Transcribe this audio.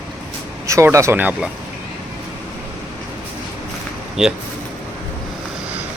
छोटा सोन्या आपला. ये.